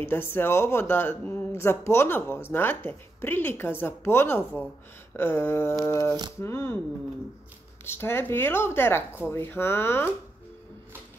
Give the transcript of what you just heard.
Da se ovo, za ponovo, znate, prilika za ponovo. Šta je bilo ovdje, rakovi, ha?